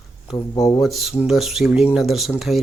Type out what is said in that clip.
તો બહુ જ સુંદર શિવલિંગના દર્શન થઈ.